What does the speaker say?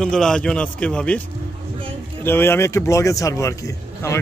সুন্দর আয়োজন আজকে ভাবির। এটা ওই আমি একটু ব্লগে ছাড়বো আর কি আমার।